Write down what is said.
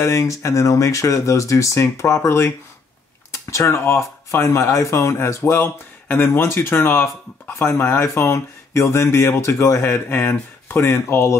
Settings, and then it'll make sure that those do sync properly. Turn off Find My iPhone as well. And then once you turn off Find My iPhone, you'll then be able to go ahead and put in all of